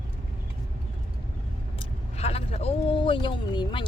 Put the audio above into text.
Hă lăng sa, ôi, nhôm ni manh.